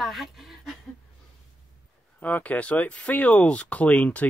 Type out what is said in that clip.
Back. Okay, so it feels clean to